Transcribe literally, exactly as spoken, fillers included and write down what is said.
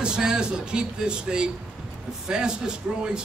DeSantis will keep this state the fastest growing.